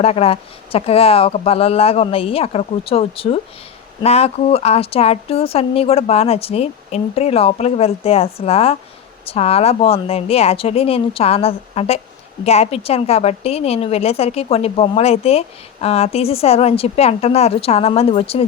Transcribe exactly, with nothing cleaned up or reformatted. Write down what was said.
అక్కడ చక్కగా ఒక బల్లలాగా ఉన్నాయి, అక్కడ కూర్చోవచ్చు. నాకు ఆ స్టాట్యూస్ అన్నీ కూడా బాగా నచ్చినాయి. ఎంట్రీ లోపలికి వెళ్తే అసలు చాలా బాగుందండి. యాక్చువల్లీ నేను చాలా అంటే గ్యాప్ ఇచ్చాను కాబట్టి నేను వెళ్ళేసరికి కొన్ని బొమ్మలు అయితే తీసేశారు అని చెప్పి అంటున్నారు చాలామంది వచ్చిన.